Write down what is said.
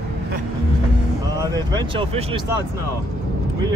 The adventure officially starts now. We